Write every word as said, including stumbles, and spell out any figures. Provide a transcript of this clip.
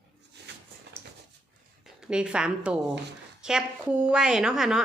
เลขสามตัวแคปคู่ไว้เนาะค่ะเนาะ